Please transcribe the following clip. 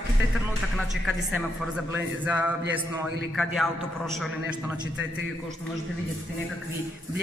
Taj trenutak, znači kad je semafor zabljesnuo ili kad je auto prošao ili nešto, znači taj, ko što možete vidjeti, ti nekakvi.